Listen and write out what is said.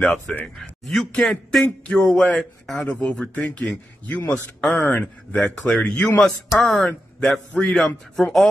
Nothing. You can't think your way out of overthinking. You must earn that clarity. You must earn that freedom from all.